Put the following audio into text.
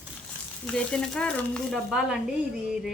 ఇవైతే కనుక 2 డబ్బాలండి. ఇది.